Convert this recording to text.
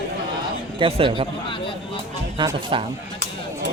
แก้วเสิร์ฟครับ5-3